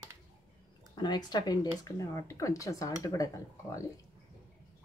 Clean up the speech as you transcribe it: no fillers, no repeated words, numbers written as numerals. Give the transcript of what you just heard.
మనం ఎక్స్ట్రా పిండి వేసుకున్నాం కాబట్టి కొంచెం సాల్ట్ కూడా కలుపుకోవాలి.